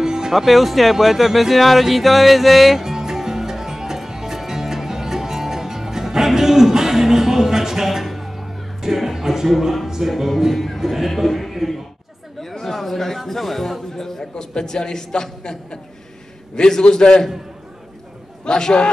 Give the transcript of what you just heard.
Chlapi, úsměv, budete v mezinárodní televizi. Pravdu má jenom bouchačka. A čoulám sebou. Jako specialista vyzvu zde našeho.